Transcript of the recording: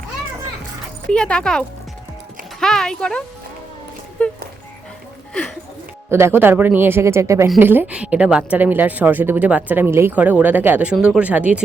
প্রিয়া তাকাও, হাই করো। তো দেখো তারপরে নিয়ে এসে গেছে একটা প্যান্ডেলে। এটা বাচ্চারা মিলে, আর সরস্বতী পুজো বাচ্চারা মিলেই করে। ওরা দেখো এত সুন্দর করে সাজিয়েছে।